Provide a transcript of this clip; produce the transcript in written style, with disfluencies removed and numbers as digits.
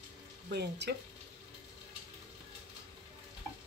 Bwe ntyo.